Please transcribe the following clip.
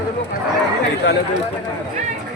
इथं आलं तर.